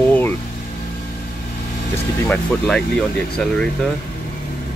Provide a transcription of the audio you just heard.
Just keeping my foot lightly on the accelerator.